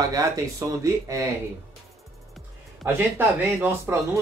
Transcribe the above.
H tem som de R. A gente está vendo umas pronúncias.